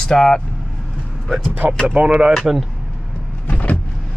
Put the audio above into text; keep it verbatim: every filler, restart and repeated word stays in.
Start. Let's pop the bonnet open.